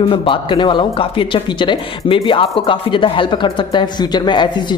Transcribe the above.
में बात करने वाला हूँ। काफ़ी अच्छा फीचर है, मे बी आपको काफ़ी ज़्यादा हेल्प कर सकता है फ्यूचर में ऐसी।